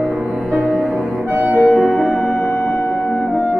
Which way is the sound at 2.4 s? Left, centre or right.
Left.